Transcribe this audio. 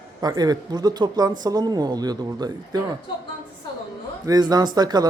Bak evet, burada toplantı salonu mu oluyordu burada, değil mi? Toplantı salonu. Rezidansta kalan.